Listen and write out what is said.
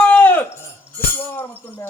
ದ್ವಾರ ಮತ್ತುಂಡೆ.